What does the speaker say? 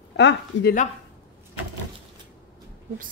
Ah, il est là. Oups.